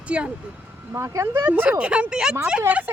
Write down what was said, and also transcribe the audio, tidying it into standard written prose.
আনতে। মাকে আনতে যাচ্ছ? মাকে আনতে যাচ্ছি। মা তো এক।